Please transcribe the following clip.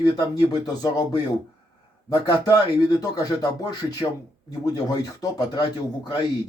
Там нібито заробив на Катарі, він і то каже, це більше, чим, не будемо говорити, хто потратив в Україні.